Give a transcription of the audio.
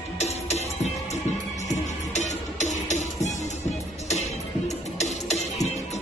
(no speech)